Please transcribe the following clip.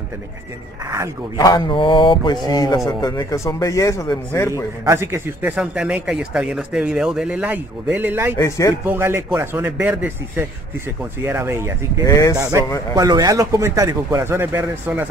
Santanecas tienen algo bien. Ah, no, pues sí, las santanecas son bellezas de mujer, Sí. Pues. Así que si usted es santaneca y está viendo este video, dele like, hijo, dele like y póngale corazones verdes si se considera bella. Así que eso, cuando vean los comentarios con corazones verdes son las